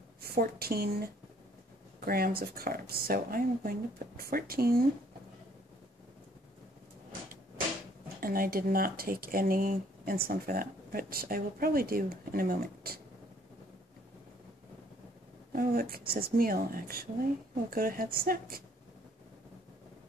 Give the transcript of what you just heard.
14 grams of carbs. So I'm going to put 14, and I did not take any insulin for that, which I will probably do in a moment. Oh, look, it says meal, actually. We'll go ahead snack.